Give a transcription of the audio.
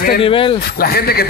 Este nivel. La gente que